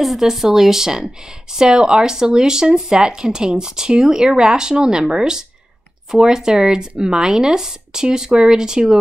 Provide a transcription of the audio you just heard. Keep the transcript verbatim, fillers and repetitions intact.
Is the solution. So our solution set contains two irrational numbers, four thirds minus two square root of two.